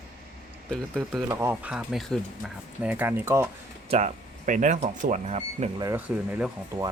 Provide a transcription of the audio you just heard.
ตื้อตื้อตื้อแล้วก็ภาพไม่ขึ้นนะครับ ในอาการนี้ก็จะเป็นได้ทั้งสองส่วนนะครับหนึ่งเลยก็คือในเรื่องของตัว